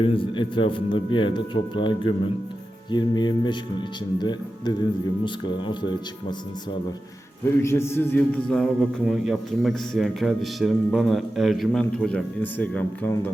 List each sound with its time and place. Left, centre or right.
0.0 s a man's voice: left
7.6 s a man's voice: centre